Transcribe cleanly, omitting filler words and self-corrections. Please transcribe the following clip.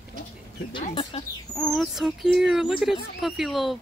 Could be. Oh, it's so cute. Look at his puffy little